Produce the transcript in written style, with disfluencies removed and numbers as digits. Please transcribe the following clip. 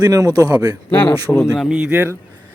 দিনের মতো হবে, না না, 15-16 দিন। আমি ঈদের